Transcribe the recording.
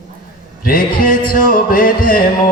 রেখেছো বেঁধে।